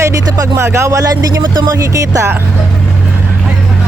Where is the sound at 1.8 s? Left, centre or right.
Right.